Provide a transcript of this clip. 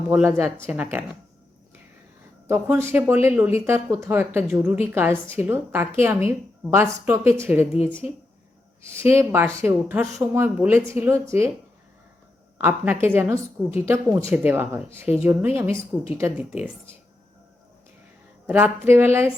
বলা যাচ্ছে না কেন? তখন সে বলে, ললিতার কোথাও একটা জরুরি কাজ ছিল, তাকে আমি বাস স্টপে ছেড়ে দিয়েছি। সে বাসে ওঠার সময় বলেছিল যে আপনাকে যেন স্কুটিটা পৌঁছে দেওয়া হয়, সেই জন্যই আমি স্কুটিটা দিতে এসেছি। রাত্রেবেলায়।